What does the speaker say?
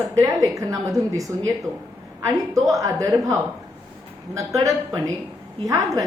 सगळ्या लेखनामधून दिसून येतो आणि तो आदरभाव नकळतपणे ह्या.